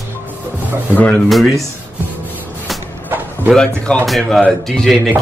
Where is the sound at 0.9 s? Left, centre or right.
Centre.